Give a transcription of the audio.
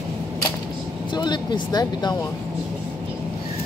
The only beans na be that one.